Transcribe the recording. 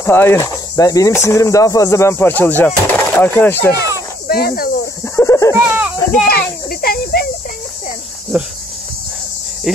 Hayır. Benim sinirim daha fazla, ben parçalayacağım. Arkadaşlar. Ben olur. Bir tane ben, bir tane sen. Dur.